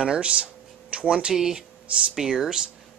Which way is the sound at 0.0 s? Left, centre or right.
Right.